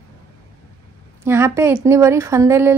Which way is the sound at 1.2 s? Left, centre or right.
Centre.